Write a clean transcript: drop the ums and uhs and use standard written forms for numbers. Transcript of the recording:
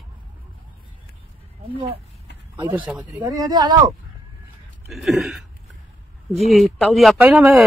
इधर से आवाज। आ जाओ। जी ताऊ जी, आपका ही नाम है?